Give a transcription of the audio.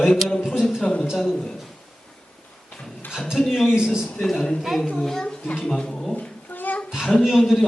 여행 가는 프로젝트를 한번 짜는 거예요. 같은 유형이 있었을 때 나눌 때 그 느낌하고 다른 유형들이.